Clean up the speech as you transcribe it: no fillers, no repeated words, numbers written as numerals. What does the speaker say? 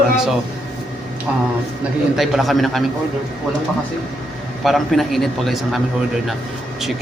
So, naghihintay pala kami ng aming order. Wala pa kasi. Parang pinainit pa guys ang aming order na chicken.